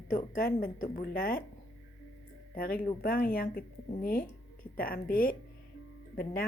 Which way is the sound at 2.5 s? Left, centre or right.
Left.